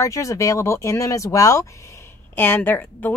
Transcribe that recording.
Chargers available in them as well. And the